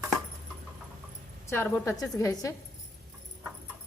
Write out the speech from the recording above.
4 बोटाचेच घ्यायचे.